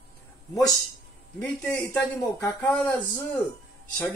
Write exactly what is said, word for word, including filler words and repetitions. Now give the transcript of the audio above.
もし見ていたにもかかわらず車